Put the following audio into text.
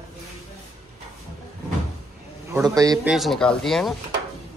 थोड़ा पे ये पेच निकाल दिया है ना।